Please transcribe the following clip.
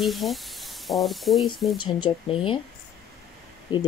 है और कोई इसमें झंझट नहीं है। ये।